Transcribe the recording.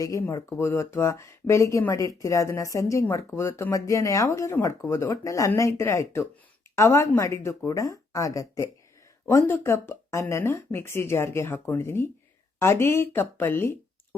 ಮಾಡ್ಕೋಬೋದು, ಅಥವಾ ಬೆಳಿಗ್ಗೆ ಮಾಡಿರ್ತೀರ ಅದನ್ನು ಸಂಜೆಗೆ ಮಾಡ್ಕೋಬೋದು, ಅಥವಾ ಮಧ್ಯಾಹ್ನ ಯಾವಾಗಲಾದ್ರೂ ಮಾಡ್ಕೋಬೋದು. ಒಟ್ಟಿನಲ್ಲಿ ಅನ್ನ ಇದ್ದರೆ ಆಯಿತು, ಆವಾಗ ಮಾಡಿದ್ದು ಕೂಡ ಆಗತ್ತೆ. 1 ಕಪ್ ಅನ್ನನ ಮಿಕ್ಸಿ ಜಾರ್ಗೆ ಹಾಕ್ಕೊಂಡಿದ್ದೀನಿ. ಅದೇ ಕಪ್ಪಲ್ಲಿ.